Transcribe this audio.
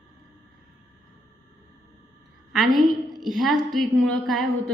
आणि ह्या ट्रिकमुळं काय होतं?